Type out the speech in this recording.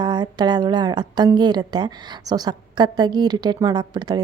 ಇರ್ತಾಳೆ, ಅದೊಳ್ಳೆ ಅತ್ತಂಗೆ ಇರುತ್ತೆ. ಸೊ ಸಖತ್ತಾಗಿ ಇರಿಟೇಟ್ ಮಾಡಾಕ್ಬಿಡ್ತಾಳೆ.